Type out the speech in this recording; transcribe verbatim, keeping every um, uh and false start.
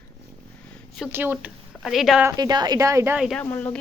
So cute. আর এটা এটা এটা এটা এটা আমার লগে।